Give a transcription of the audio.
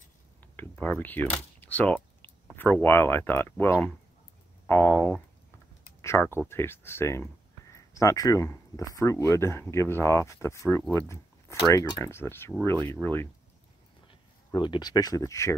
Good barbecue. So for a while I thought, well, all charcoal tastes the same. It's not true. The fruitwood gives off the fruitwood fragrance that's really, really, really good, especially the cherry.